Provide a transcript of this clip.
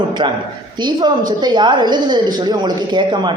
நூற்றாண்டு. தீபவம்சத்தை யார் எழுதுனதுன்னு சொல்லி உங்களுக்கு கேட்க மாட்டாங்க.